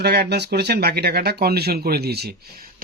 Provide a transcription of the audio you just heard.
টাকা অ্যাডভান্স করেছেন, বাকি টাকাটা কন্ডিশন করে দিয়েছি।